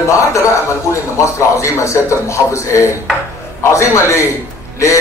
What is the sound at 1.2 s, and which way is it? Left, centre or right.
A man's voice, left.